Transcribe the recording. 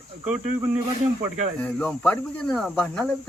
कवटी पण निभार पोट खेळायची. लोंपाट म्हणजे ना भांडणाला.